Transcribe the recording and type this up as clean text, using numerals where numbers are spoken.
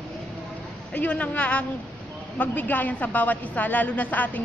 Ayun na nga ang magbigayan sa bawat isa, lalo na sa ating